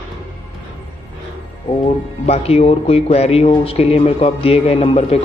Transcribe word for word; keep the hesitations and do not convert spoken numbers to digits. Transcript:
और बाकी और कोई क्वेरी हो उसके लिए मेरे को आप दिए गए नंबर पे।